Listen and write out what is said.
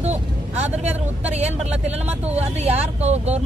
ಆದ್ರ ಬಿ ಅದ್ರ ಉತ್ತರ ಏನ್ ಬರ್ಲತ್ತಿಲ್ಲ. ಮತ್ತು ಅದು ಯಾರು ಗೌರ್ಮೆಂಟ್.